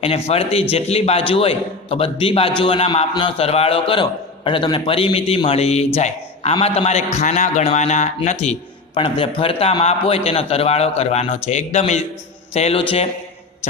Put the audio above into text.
એને ફરતી જેટલી બાજુ હોય તો બધી બાજુઓના માપનો સરવાળો કરો એટલે તમને પરિમિતિ મળી જાય. આમાં તમારે ખાના ગણવાના નથી, પણ જે ફરતા માપ હોય તેનો સરવાળો કરવાનો છે. એકદમ સહેલું છે.